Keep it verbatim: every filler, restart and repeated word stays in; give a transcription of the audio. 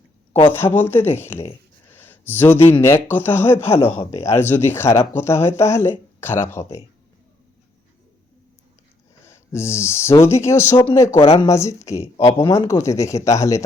কথা বলতে দেখলে যদি নেক কথা হয় ভালো হবে, আর যদি খারাপ কথা হয় তাহলে খারাপ হবে। যদি কেউ স্বপ্নে কোরআন মাজিদকে অপমান করতে দেখে তাহলে।